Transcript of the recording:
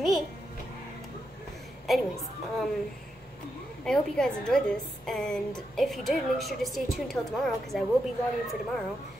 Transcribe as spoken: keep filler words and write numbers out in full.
Me. Anyways, um, I hope you guys enjoyed this, and if you did, make sure to stay tuned till tomorrow, because I will be vlogging for tomorrow.